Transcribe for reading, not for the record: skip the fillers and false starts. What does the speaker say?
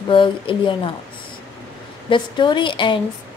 Illinois. The story ends.